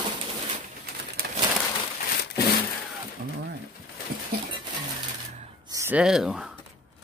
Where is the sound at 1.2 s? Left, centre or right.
Right.